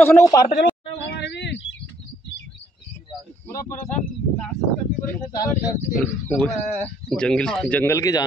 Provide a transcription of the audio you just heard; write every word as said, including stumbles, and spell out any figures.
सुनो, वो पार पे चलो। हमारे भी पूरा परेशान। वो जंगल जंगल के।